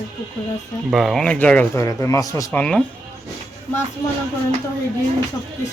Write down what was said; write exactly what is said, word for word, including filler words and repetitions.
পুকুর আছে। বা অনেক জায়গা আছে তাহলে, তাই মাছ মাছ পান না? মাছ মনে করেন তো এই সব কিছু।